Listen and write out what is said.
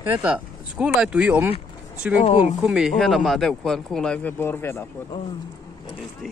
Hetah school lai tui awm swimming pool khumi he lamah deuh khuan khung lai ve bawr velah khuan.